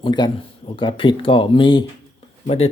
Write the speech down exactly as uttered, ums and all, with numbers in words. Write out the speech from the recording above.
เหมือนกัน โอกาสผิดก็มี ไม่ได้